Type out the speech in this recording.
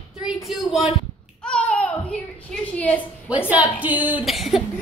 3, 2, 1. Oh, here she is. What's up, dude?